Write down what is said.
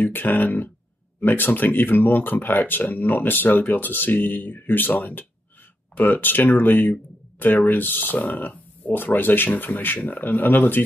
You can make something even more compact and not necessarily be able to see who signed. But generally, there is authorization information. And another